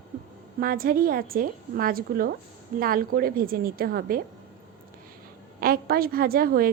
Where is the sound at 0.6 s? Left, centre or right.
Right.